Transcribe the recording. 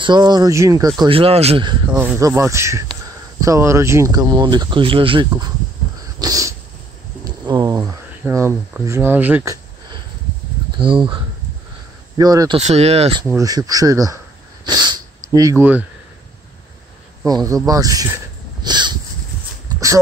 Co rodzinka koźlarzy. O, zobaczcie. Cała rodzinka młodych koźlarzyków. O, tam koźlarzyk. To biorę to, co jest, może się przyda. Igły. O, zobaczcie.